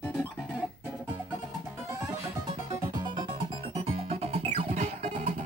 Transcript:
(no speech)